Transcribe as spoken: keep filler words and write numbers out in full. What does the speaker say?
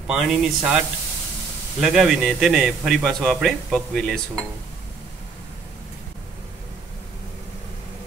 પાણીની સાટ લગાવીને તેને ફરી પાછું આપણે પકવી લેશું.